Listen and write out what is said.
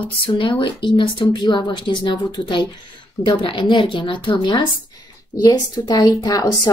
Odsunęły i nastąpiła właśnie znowu tutaj dobra energia. Natomiast jest tutaj ta osoba,